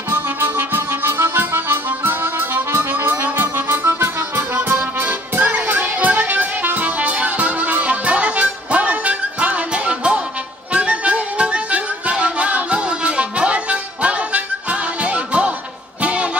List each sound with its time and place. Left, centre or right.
0.1 s music: right
4.7 s music: right